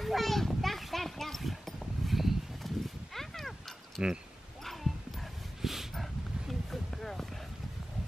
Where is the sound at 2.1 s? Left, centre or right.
Centre.